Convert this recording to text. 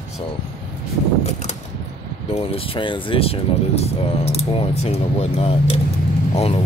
So doing this transition or this quarantine or whatnot on the